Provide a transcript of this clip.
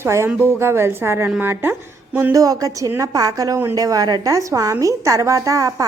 స్వయంభూగా వెలిసారనమాట. ముందు ఒక చిన్న పాకలో ఉండేవారట స్వామి. తర్వాత ఆ